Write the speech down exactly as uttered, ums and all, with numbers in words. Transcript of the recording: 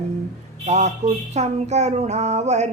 काकुत्स्थं करुणावर.